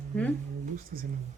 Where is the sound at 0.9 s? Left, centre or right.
Right.